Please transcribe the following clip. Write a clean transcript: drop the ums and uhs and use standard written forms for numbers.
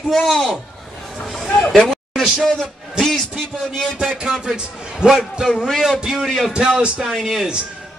Wall. And we're going to show these people in the AIPAC conference what the real beauty of Palestine is.